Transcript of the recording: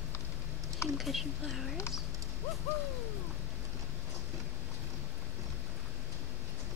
Pincushion flowers.